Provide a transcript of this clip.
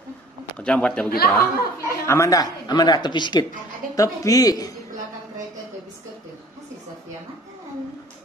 Kau jangan buat dia begitu, ah. Amanda, Amanda, tepi sikit. Tepi. Di belakang kereta tu biskut tu. Kasih Sofia makan.